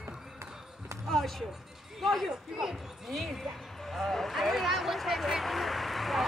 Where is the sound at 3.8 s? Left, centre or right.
Centre.